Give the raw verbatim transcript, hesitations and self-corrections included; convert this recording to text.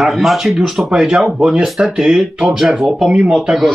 Jak Maciek już to powiedział, bo niestety to drzewo, pomimo tego,